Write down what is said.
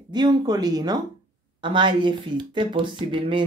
Di un colino a maglie fitte, possibilmente.